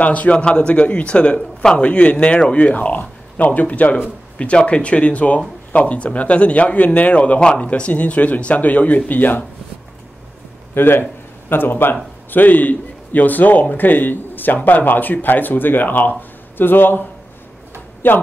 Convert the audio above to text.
当然希望它的这个预测的范围越 narrow 越好啊，那我就比较可以确定说到底怎么样。但是你要越 narrow 的话，你的信心水准相对又越低啊，对不对？那怎么办？所以有时候我们可以想办法去排除这个哈，就是说样。